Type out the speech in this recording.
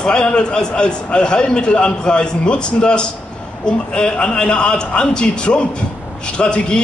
Freihandel als Allheilmittel anpreisen, nutzen das, um an eine Art Anti-Trump-Strategie.